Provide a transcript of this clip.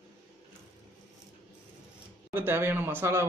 தேவையான மசாலா.